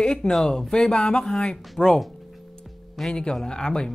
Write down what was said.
DXN V3 Mark 2 Pro. Nghe như kiểu là A7.